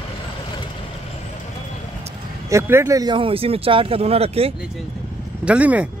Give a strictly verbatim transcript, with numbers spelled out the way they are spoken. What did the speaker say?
एक प्लेट ले लिया हूँ, इसी में चाट का दोना रख के जल्दी में।